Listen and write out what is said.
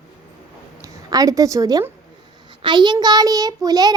അടുത്ത ചോദ്യം, അയ്യങ്കാളിയെ പുലയ.